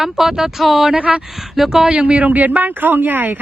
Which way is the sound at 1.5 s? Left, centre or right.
Centre.